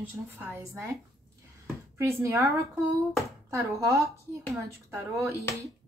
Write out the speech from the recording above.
Gente não faz, né? Prism Oracle, Tarot Rock, Romântico Tarot e